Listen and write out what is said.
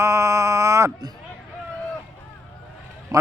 ด